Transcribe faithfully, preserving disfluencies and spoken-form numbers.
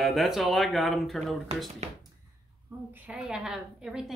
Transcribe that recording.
Uh, that's all I got. I'm gonna turn it over to Christy. Okay, I have everything.